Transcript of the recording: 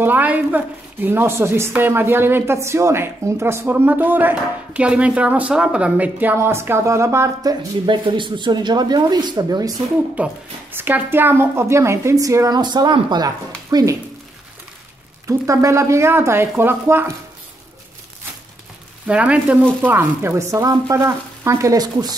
Live, il nostro sistema di alimentazione, un trasformatore che alimenta la nostra lampada. Mettiamo la scatola da parte, il libretto di istruzioni già l'abbiamo visto, abbiamo visto tutto. Scartiamo ovviamente insieme la nostra lampada, quindi tutta bella piegata, eccola qua, veramente molto ampia questa lampada, anche l'escursione.